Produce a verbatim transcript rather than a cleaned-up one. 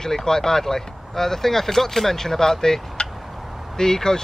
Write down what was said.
Usually quite badly. Uh, the thing I forgot to mention about the the Eco